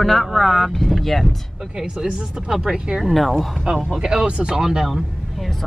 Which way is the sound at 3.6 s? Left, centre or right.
Right.